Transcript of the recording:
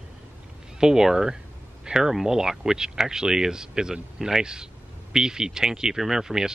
4 Paramoloch, which actually is a nice, beefy, tanky. If you remember from